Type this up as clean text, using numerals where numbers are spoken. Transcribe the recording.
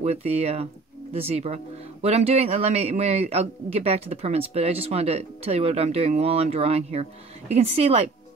With the zebra. What I'm doing, I'll get back to the permanents, but I just wanted to tell you what I'm doing while I'm drawing here. You can see like